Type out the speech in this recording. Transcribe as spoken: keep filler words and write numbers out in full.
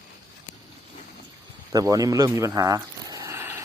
แต่บ่อนี้มันเริ่มมีปัญหา